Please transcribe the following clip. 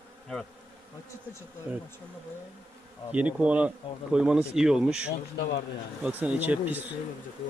Evet. Kaç çıta çıktı Evet. maşallah bayağı. Yeni kovana koymanız iyi olmuş. 10 çıta vardı yani. Baksana içi hep pis.